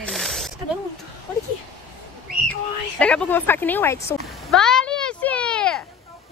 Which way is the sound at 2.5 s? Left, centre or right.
Centre.